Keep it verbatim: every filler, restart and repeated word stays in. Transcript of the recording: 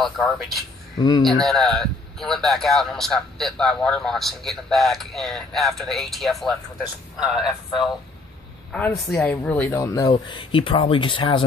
Of garbage. Mm. And then uh, he went back out and almost got bit by water moccasin getting them back. And after the A T F left with this uh, F F L. Honestly, I really don't know. He probably just has